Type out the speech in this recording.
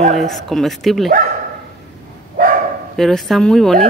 Es comestible. Pero está muy bonito.